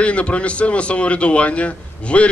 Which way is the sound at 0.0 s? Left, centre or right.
Left.